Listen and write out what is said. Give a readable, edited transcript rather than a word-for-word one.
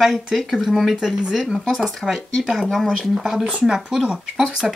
Pailleté que vraiment métallisé. Maintenant ça se travaille hyper bien. Moi je l'ai mis par-dessus ma poudre. Je pense que ça